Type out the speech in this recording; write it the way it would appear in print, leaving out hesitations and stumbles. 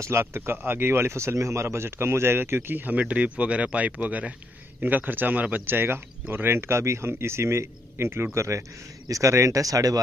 लाख तक का। आगे वाली फसल में हमारा बजट कम हो जाएगा क्योंकि हमें ड्रिप वगैरह, पाइप वगैरह, इनका खर्चा हमारा बच जाएगा और रेंट का भी हम इसी में इंक्लूड कर रहे हैं। इसका रेंट है 12.5।